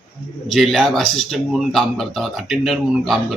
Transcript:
जे lab assistant म्हणून काम करतात, अटेंडंट म्हणून काम करतात.